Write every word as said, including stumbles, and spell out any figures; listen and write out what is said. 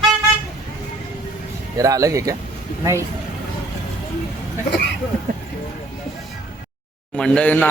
जरा अलग आहे का? नाही. मंडळींना.